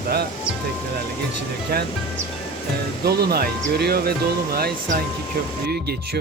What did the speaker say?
Da teknelerle geçilirken Dolunay görüyor ve Dolunay sanki köprüyü geçiyor.